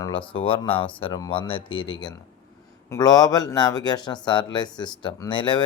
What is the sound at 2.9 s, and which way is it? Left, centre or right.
Speech, centre.